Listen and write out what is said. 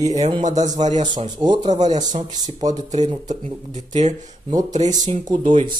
É uma das variações. Outra variação que se pode ter no 3-5-2.